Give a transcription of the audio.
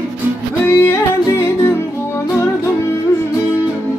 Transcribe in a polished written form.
Söýýän diýdim guwanardym.